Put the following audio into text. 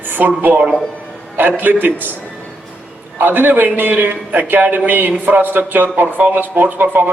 Football, athletics, അതിനു വേണ്ടി ഒരു academy, infrastructure, performance, sports performance.